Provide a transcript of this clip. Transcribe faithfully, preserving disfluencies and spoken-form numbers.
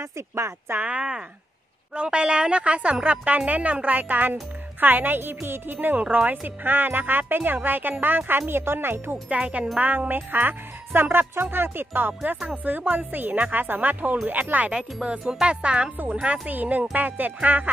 สิบบาทจ้า ลงไปแล้วนะคะสำหรับการแนะนำรายการขายใน อี พี ที่หนึ่งร้อยสิบห้านะคะเป็นอย่างไรกันบ้างคะมีต้นไหนถูกใจกันบ้างไหมคะสำหรับช่องทางติดต่อเพื่อสั่งซื้อบอนสีนะคะสามารถโทรหรือแอดไลน์ได้ที่เบอร์ ศูนย์ แปด สาม ศูนย์ ห้า สี่ หนึ่ง แปด เจ็ด ห้า ค่ะ